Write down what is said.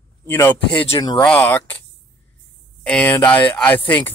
You know, Pigeon Rock. And I think